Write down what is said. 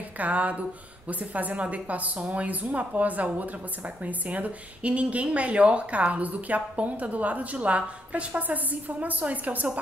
Mercado, você fazendo adequações, uma após a outra, você vai conhecendo. E ninguém melhor, Carlos, do que a ponta do lado de lá para te passar essas informações, que é o seu